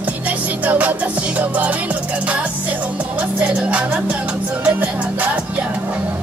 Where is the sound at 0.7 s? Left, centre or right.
Right.